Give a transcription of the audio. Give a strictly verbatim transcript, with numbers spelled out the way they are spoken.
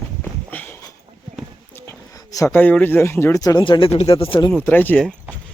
सकाळी एवढी जेवढी चढण चढली तेवढी आता चढून उतरायची आहे.